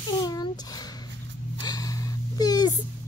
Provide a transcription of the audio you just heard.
And this.